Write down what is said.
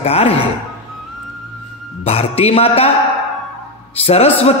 है। भारती माता सरस्वती।